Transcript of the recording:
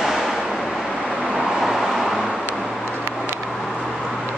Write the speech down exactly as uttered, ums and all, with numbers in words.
(no speech)